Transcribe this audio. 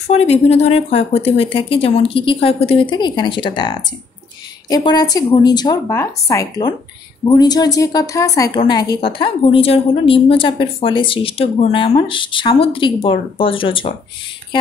ফলে বিভিন্ন ধরনের ক্ষয়ক্ষতি হয়ে থাকে, যেমন কি কি ক্ষয়ক্ষতি হয়ে থাকে এখানে সেটা দেওয়া আছে। এরপর আছে ঘূর্ণিঝড় বা সাইক্লোন। ঘূর্ণিঝড় যে কথা, সাইক্লোন একই কথা। ঘূর্ণিঝড় হলো নিম্নচাপের ফলে সৃষ্ট ঘূর্ণায়মান সামুদ্রিক বজ্রঝড়।